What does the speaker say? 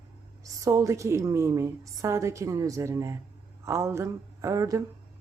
Soldaki ilmeğimi sağdakinin üzerine aldım, ördüm.